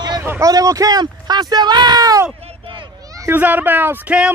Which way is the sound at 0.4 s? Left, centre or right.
Right.